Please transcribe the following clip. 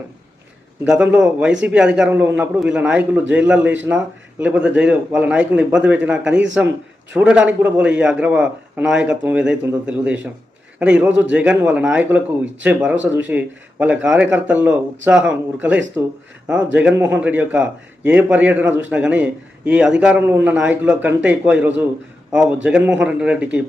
గతంలో వైసీపీ అధికారంలో ఉన్నప్పుడు వీళ్ళ నాయకులు జైళ్ళల్లో వేసినా లేకపోతే వాళ్ళ నాయకులను ఇబ్బంది పెట్టినా కనీసం చూడడానికి కూడా పోలే ఈ అగ్రవ నాయకత్వం ఏదైతే ఉందో తెలుగుదేశం. కానీ ఈరోజు జగన్ వాళ్ళ నాయకులకు ఇచ్చే భరోసా చూసి వాళ్ళ కార్యకర్తల్లో ఉత్సాహం ఉరకలేస్తూ జగన్మోహన్ రెడ్డి యొక్క ఏ పర్యటన చూసినా కానీ ఈ అధికారంలో ఉన్న నాయకుల కంటే ఎక్కువ ఈరోజు జగన్మోహన్ రెడ్డికి.